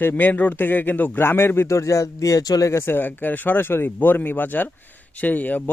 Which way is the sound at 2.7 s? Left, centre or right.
Left.